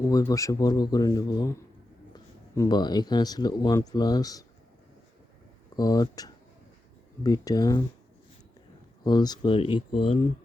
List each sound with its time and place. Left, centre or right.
0.0 s a man's voice: centre
5.7 s a man's voice: centre
9.0 s speech: centre